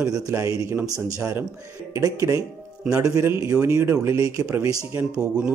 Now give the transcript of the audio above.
വിധത്തിലായിരിക്കണം സഞ്ചാരം. ഇടയ്ക്കിടെ നടുവിരൽ യോനിയുടെ ഉള്ളിലേക്ക് പ്രവേശിക്കാൻ പോകുന്നു.